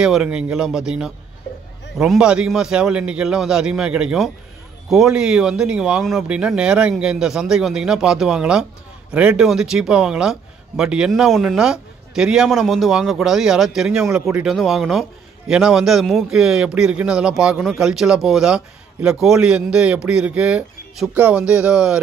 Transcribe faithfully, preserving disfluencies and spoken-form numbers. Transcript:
வருங்க. இங்கெல்லாம் பார்த்தீங்கன்னா ரொம்ப அதிகமாக சேவல் எண்ணிக்கையெல்லாம் வந்து அதிகமாக கிடைக்கும். கோழி வந்து நீங்கள் வாங்கணும் அப்படின்னா நேராக இங்கே இந்த சந்தைக்கு வந்தீங்கன்னா பார்த்து வாங்கலாம். ரேட்டும் வந்து சீப்பாக வாங்கலாம். பட் என்ன ஒன்றுன்னா தெரியாமல் நம்ம வந்து வாங்கக்கூடாது. யாராவது தெரிஞ்சவங்களை கூட்டிகிட்டு வந்து வாங்கணும். ஏன்னா வந்து அது மூக்கு எப்படி இருக்குன்னு அதெல்லாம் பார்க்கணும். கழிச்சலாக போகுதா இல்லை கோழி வந்து எப்படி இருக்குது, சுக்கா வந்து ஏதோ.